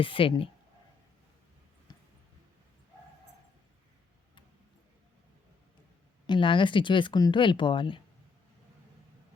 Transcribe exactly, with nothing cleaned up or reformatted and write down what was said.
వేసేయండి. ఇలాగ స్టిచ్ వేసుకుంటూ వెళ్ళిపోవాలి.